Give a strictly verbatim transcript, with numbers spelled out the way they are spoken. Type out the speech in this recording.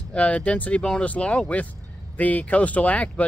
uh, density bonus law with the Coastal Act, but